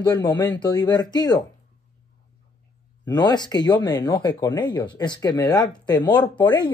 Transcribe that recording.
El momento divertido. No es que yo me enoje con ellos, es que me da temor por ellos.